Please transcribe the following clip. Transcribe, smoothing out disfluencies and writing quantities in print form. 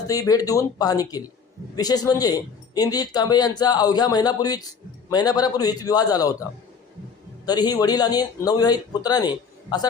भेट देऊन पाहणी केली. विशेष म्हणजे इंद्रजित कांबळे यांचा अवघ्या महिनाभरापूर्वीच विवाह झाला होता. तरीही वडील आणि नवविवाहित पुत्राने असा.